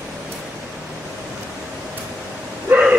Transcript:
(no speech)